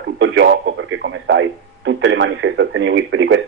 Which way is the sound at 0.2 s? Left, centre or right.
Right.